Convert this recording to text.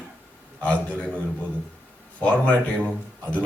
ಆಗ್ದಲೇನೂ ಇರ್ಬೋದು. ಫಾರ್ಮ್ಯಾಟ್ ಏನು ಅದನ್ನು.